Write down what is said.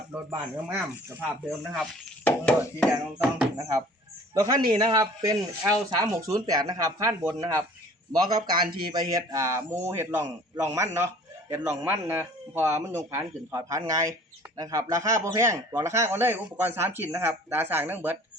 รถบ้านงามๆสภาพเดิมนะครับรถสีแดงต้องๆนะครับรถคันนี้นะครับเป็น L3608 นะครับข้านบนนะครับเหมาะกับการที่ไปเฮ็ดหมูเฮ็ดล่องล่องมันเนาะเฮ็ดล่องมันนะพอมันยกผานขึ้นถอดผานง่ายนะครับ ราคาบ่แพงบอกราคาก่อนเลยอุปกรณ์3ชิ้นนะครับตาสร้างทั้งเบิด